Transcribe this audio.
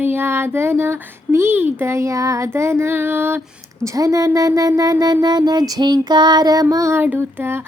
ಯಾದನ ನೀ ದಯಾದನ, ಝನನನನನನ ಝೇಂಕಾರ ಮಾಡುತ್ತ.